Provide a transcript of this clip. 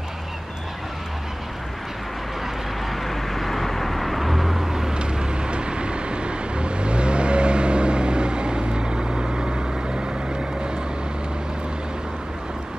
(no speech)